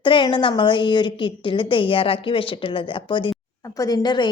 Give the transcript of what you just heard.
ഇത്രയാണ് നമ്മൾ ഈ ഒരു കിറ്റിൽ തയ്യാറാക്കി വെച്ചിട്ടുള്ളത്. അപ്പോൾ ഇതിന്റെ